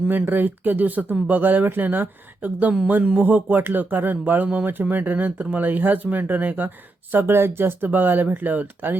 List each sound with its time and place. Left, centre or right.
0.1 s speech: right
2.8 s a sound: right
3.2 s speech: right
7.1 s speech: right